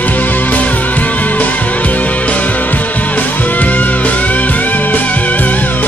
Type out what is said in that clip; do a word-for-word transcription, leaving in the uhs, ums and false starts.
(no speech)